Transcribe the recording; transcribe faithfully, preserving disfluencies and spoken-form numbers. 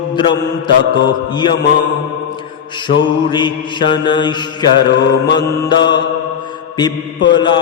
রৌদ্রম তকো যম শৌরি শনৈশ্চরো মন্দ পিপ্পলা।